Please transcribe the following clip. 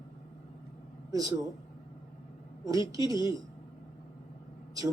그래서 우리끼리 지금.